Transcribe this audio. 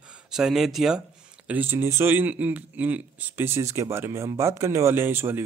साइनेथिया रिचनी। सो इन species के बारे में हम बात करने वाले हैं इस वाली।